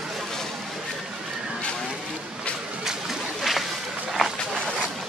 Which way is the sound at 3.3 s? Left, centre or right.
Centre.